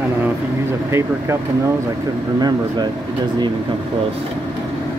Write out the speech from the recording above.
I don't know if you use a paper cup in those, I couldn't remember, but it doesn't even come close.